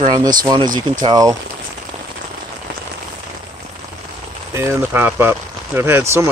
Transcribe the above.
On this one, as you can tell, and the pop-up. I've had so